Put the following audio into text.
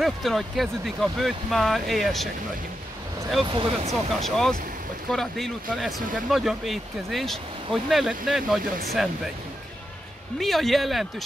Rögtön, hogy kezdődik a böjt, már éhesek vagyunk. Az elfogadott szokás az, hogy korán délután eszünk egy nagyobb étkezést, hogy ne nagyon szenvedjünk. Mi a jelentős?